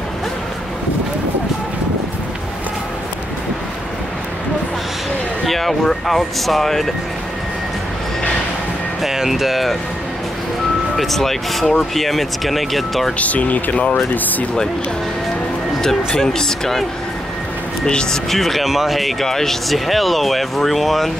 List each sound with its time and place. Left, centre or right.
5.4 s speech: centre
9.0 s speech: centre
11.0 s speech: centre
13.2 s speech: left
13.7 s speech: left
16.2 s speech: centre
17.8 s speech: centre
18.3 s speech: centre